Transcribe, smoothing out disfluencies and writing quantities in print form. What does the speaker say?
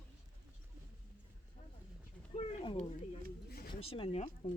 잠시만요.